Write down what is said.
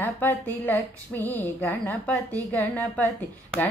Ganapati Lakshmi Ganapati Ganapati.